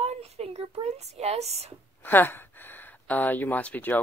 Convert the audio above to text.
Fingerprints, yes. You must be joking.